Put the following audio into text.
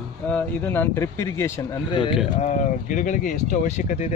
ಇದು ನಾನು drip irrigation ಅಂದ್ರೆ ಗಿಡಗಳಿಗೆ ಎಷ್ಟು ಅವಶ್ಯಕತೆ ಇದೆ.